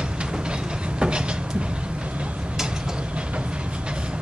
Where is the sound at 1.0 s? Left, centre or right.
Right.